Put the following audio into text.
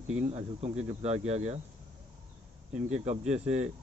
3 अभियुक्तों की गिरफ्तार किया गया। इनके कब्जे से।